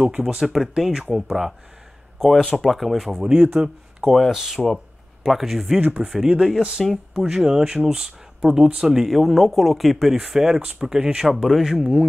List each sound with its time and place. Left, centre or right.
0.0 s speech: centre
0.4 s speech: centre
2.1 s speech: centre
3.3 s speech: right
4.0 s speech: centre
5.8 s speech: right
6.4 s speech: centre
6.8 s speech: centre
7.2 s speech: centre
11.2 s speech: centre